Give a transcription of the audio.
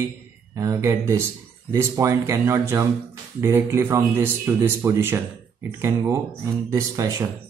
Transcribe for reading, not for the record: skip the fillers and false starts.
Get this. This point cannot jump directly from this to this position. It can go in this fashion.